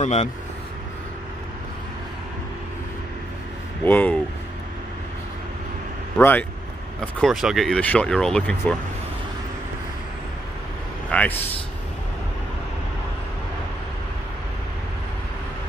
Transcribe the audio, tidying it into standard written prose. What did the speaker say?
Man. Whoa. Right. Of course I'll get you the shot you're all looking for. Nice.